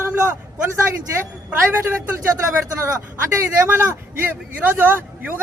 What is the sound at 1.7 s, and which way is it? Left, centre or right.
Speech, right.